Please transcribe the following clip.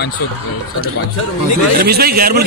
500, 550। रमीज़ भाई, गैर।